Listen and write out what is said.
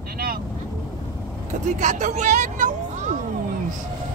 I know. Because he got the red nose.